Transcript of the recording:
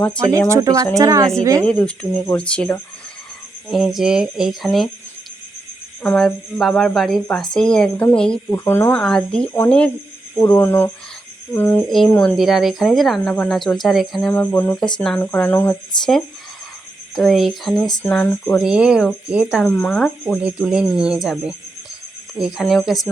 আমার ছেলে আমার ছোট বাচ্চারা আসবে। দাঁড়িয়ে দাঁড়িয়ে দুষ্টুমি করছিল। এই যে এইখানে আমার বাবার বাড়ির পাশেই একদম এই পুরনো আদি অনেক পুরনো এই মন্দির। আর এখানে যে রান্না বান্না চলছে, আর এখানে আমার বনুকে স্নান করানো হচ্ছে। তো এইখানে স্নান করিয়ে ওকে তার মা কোলে তুলে নিয়ে যাবে। তো এখানে ওকে স্নান।